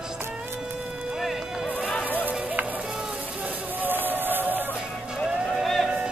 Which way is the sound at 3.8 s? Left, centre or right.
Right.